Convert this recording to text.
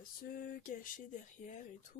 Se cacher derrière et tout.